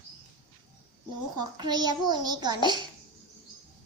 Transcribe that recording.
หนูขอเคลียร์พวกนี้ก่อนนะ